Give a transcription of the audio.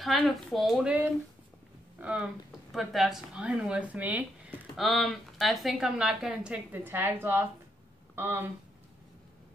Kind of folded, but that's fine with me. I think I'm not going to take the tags off.